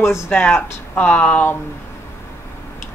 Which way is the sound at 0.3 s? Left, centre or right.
Left.